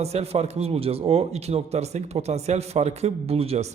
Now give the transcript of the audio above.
Potansiyel farkımızı bulacağız. O iki nokta arasındaki potansiyel farkı bulacağız.